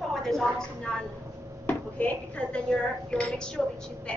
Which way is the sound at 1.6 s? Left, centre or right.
Centre.